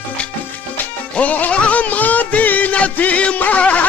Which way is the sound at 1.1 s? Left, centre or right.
Left.